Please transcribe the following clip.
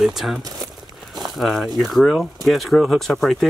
Big time. Your grill, gas grill hooks up right there.